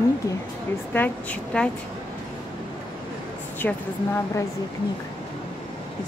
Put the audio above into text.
Книги, листать, читать. Сейчас разнообразие книг.